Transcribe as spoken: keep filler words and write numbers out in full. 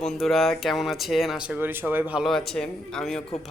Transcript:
বন্ধুরা, কেমন আছেন? আশা করি সবাই ভালো আছেন। আমিও খুব।